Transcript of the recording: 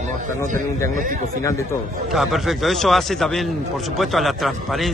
Hasta no tener un diagnóstico final de todo. Claro, perfecto. Eso hace también, por supuesto, a la transparencia.